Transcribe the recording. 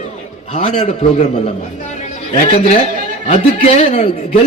ಹಾಡಾಡೋ program ಅಲ್ಲ ಇದು. ಯಾಕಂದ್ರೆ ಅದಕ್ಕೆ ನಾವು.